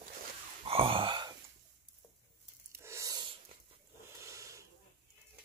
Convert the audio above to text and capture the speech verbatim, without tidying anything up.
아.